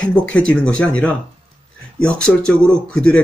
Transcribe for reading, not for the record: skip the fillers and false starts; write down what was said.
행복해지는 것이 아니라 역설적으로 그들의